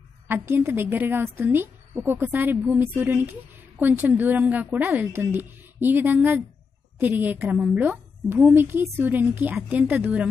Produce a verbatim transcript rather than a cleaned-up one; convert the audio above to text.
అత్యంత దగ్గరగా వస్తుంది. ఒక్కొక్కసారి భూమి సూర్యునికి కొంచెం దూరంగా కూడా వెళ్తుంది. ఈ విధంగా తిరిగే క్రమంలో భూమికి సూర్యునికి అత్యంత దూరం.